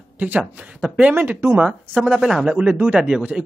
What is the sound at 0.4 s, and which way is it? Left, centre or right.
Speech, centre.